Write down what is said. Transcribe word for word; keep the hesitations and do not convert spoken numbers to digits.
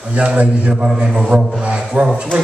A young lady here by the name of Ro Black. Ro,